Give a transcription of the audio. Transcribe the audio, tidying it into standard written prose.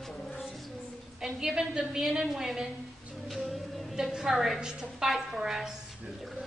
And given the men and women the courage to fight for us.